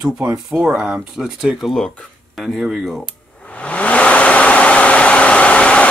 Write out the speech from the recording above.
2.4 amps. Let's take a look. And here we go.